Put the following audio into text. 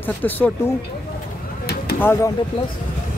3602 allrounder plus.